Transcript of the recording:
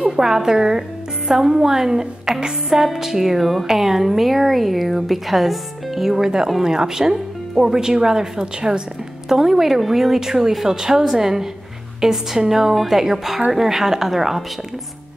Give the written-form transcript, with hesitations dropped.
Rather someone accept you and marry you because you were the only option? Or would you rather feel chosen? The only way to really truly feel chosen is to know that your partner had other options.